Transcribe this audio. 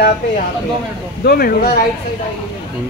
यहाँ पे 2 मिनट। थोड़ा राइट साइड आइए।